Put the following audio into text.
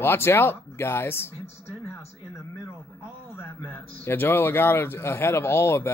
Watch out, guys. And Stenhouse in the middle of all that mess. Yeah, Joey Logano ahead of all of that.